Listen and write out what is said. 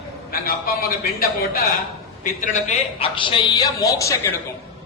நாங்க அப்பா அம்மாக்கு பிண்ட போட்டா பித்ருளுக்கு அக்ஷய மோட்ச கெடுக்கும்.